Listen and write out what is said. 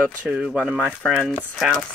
To one of my friends' house.